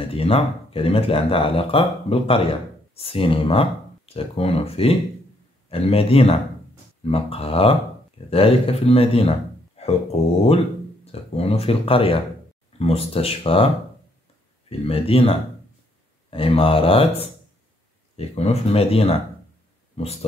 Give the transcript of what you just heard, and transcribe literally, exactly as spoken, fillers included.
المدينة، كلمات اللي عندها علاقة بالقرية. سينما تكون في المدينة. مقهى كذلك في المدينة. حقول تكون في القرية. مستشفى في المدينة. عمارات يكون في المدينة.